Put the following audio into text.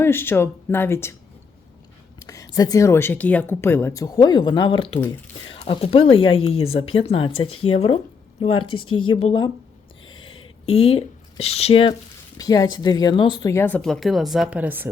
Що навіть за ці гроші, які я купила цю хою, вона вартує. А купила я її за 15 євро, вартість її була. І ще 5,90 я заплатила за пересилку.